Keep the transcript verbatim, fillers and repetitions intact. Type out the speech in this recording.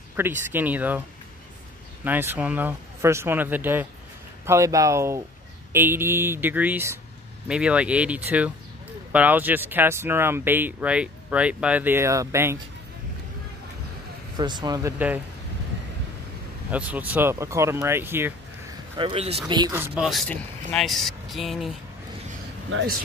Pretty skinny though. Nice one though. First one of the day. Probably about eighty degrees, maybe like eighty-two. But I was just casting around bait right, right by the uh, bank. First one of the day. That's what's up. I caught him right here. Right where this bait was busting. Nice skinny. Nice.